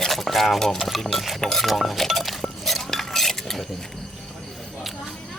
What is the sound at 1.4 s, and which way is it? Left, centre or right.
Clink, centre.